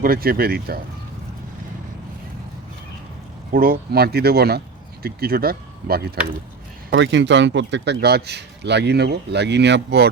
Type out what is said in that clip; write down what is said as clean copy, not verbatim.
করে চেপে দিতে হবে। পুরো মাটি দেবো না, ঠিক কিছুটা বাকি থাকবে। তবে কিন্তু আমি প্রত্যেকটা গাছ লাগিয়ে নেব। লাগিয়ে নেওয়ার পর।